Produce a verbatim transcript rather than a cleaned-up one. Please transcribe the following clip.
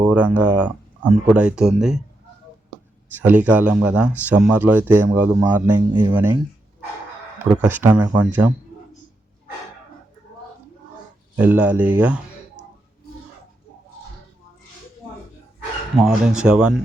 ఘోరంగా అనుకుడు అవుతుంది. చలికాలం కదా, సమ్మర్లో అయితే ఏం కాదు, మార్నింగ్ ఈవినింగ్. ఇప్పుడు కష్టమే కొంచెం. వెళ్ళాలి ఇక. Morning seven.